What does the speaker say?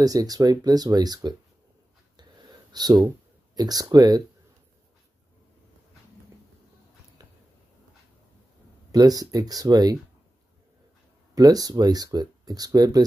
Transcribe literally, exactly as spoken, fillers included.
Plus xy plus y square. So x square plus xy plus y square, x square plus.